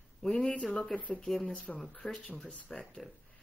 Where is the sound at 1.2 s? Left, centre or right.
Centre.